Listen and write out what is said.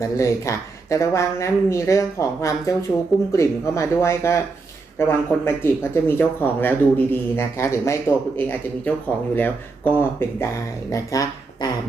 นั้นเลยค่ะ แต่ระวังนะมันมีเรื่องของความเจ้าชู้กุ้มกลิ่มเข้ามาด้วยก็ ระวังคนมาจีบเขาจะมีเจ้าของแล้วดูดีๆนะคะ หรือไม่ตัวคุณเองอาจจะมีเจ้าของอยู่แล้วก็เป็นได้นะคะ ตาม